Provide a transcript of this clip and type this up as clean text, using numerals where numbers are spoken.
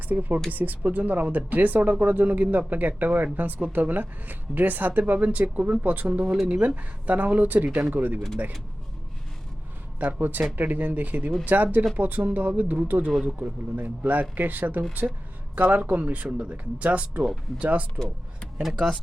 থেকে 46 পর্যন্ত। আর আমাদের ড্রেস অর্ডার করার জন্য কিন্তু আপনাকে এক টাকাও অ্যাডভান্স করতে হবে না। ড্রেস হাতে পাবেন, চেক করবেন, পছন্দ হলে নেবেন, তা না হলে হচ্ছে রিটার্ন করে দিবেন। দেখেন, তারপর হচ্ছে একটা ডিজাইন দেখিয়ে দিব, যার যেটা পছন্দ হবে দ্রুত যোগাযোগ করে ফেলবেন। দেখেন, ব্ল্যাকের সাথে হচ্ছে কালার কম্বিনেশনটা দেখেন, just top, just top. এখানে কাজ।